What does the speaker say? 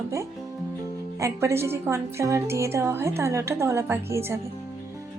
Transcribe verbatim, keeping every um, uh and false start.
হবে। একবারে যদি কর্নফ্লাওয়ার দিয়ে দেওয়া হয় তাহলে ওটা দলা পাকিয়ে যাবে।